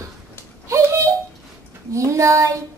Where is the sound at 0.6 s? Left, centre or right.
Right.